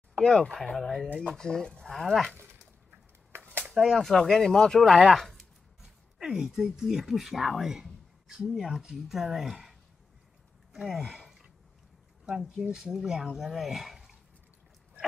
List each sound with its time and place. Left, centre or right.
0.2 s speech: centre
3.3 s a sound: right
3.8 s speech: centre
6.1 s speech: centre
10.9 s a sound: centre
12.3 s speech: centre